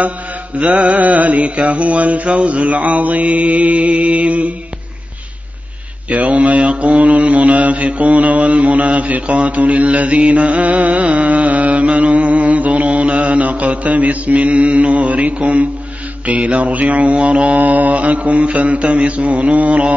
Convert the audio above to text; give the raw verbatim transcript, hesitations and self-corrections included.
ذلك هو الفوز العظيم. يوم يقول المنافقون والمنافقات للذين آمنوا انظرونا نقتبس من نوركم قيل ارجعوا وراءكم فالتمسوا نورا.